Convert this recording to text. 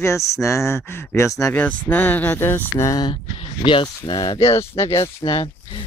Wiosna, wiosna, wiosna radosna. Wiosna, wiosna, wiosna.